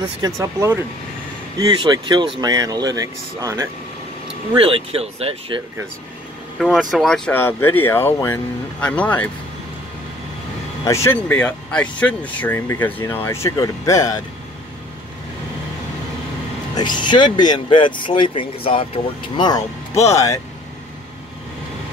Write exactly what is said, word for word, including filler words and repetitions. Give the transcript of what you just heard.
This gets uploaded. Usually kills my analytics on it. Really kills that shit, because who wants to watch a video when I'm live? I shouldn't be, I shouldn't stream because, you know, I should go to bed. I should be in bed sleeping because I'll have to work tomorrow, but